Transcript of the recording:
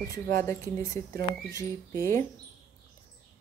Cultivada aqui nesse tronco de ipê.